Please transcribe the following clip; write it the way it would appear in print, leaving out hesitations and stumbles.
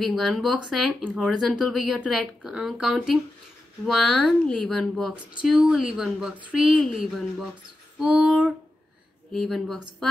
Leaving one box line in horizontal way you have to write counting 1, leave one box 2, leave one box 3, leave one box 4, leave one box 5.